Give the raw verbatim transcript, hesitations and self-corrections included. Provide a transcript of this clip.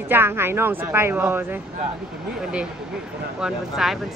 จ้างให้น้องสิไปบ่ใช่ เพิ่นดิ ก่อนเพิ่นซ้ายเพิ่น